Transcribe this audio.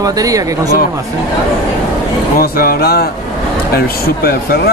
Batería que consume más. Vamos a agarrar el Super Ferrari.